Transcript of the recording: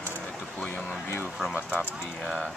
Ito po yung view from atop the